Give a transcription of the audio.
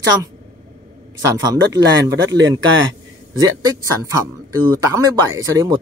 Sản phẩm đất nền và đất liền kề. Diện tích sản phẩm từ 87 cho đến.